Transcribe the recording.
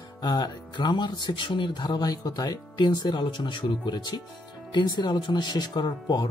Grammar সেকশনের ধারাবাহিকতায় টেন্সের আলোচনা শুরু করেছি। টেন্সের আলোচনা শেষ করার পর